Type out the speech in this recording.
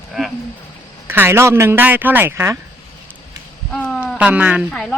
ขายรอบนึงได้เท่าไหร่คะ ประมาณ ขายร